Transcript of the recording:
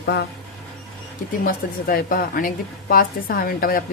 पहा किती मस्त दिसत आहे पहा. आणि अगदी 5 ते 6 मिनिटामध्ये आपली.